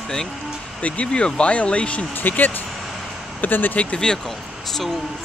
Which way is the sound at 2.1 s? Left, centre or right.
Left.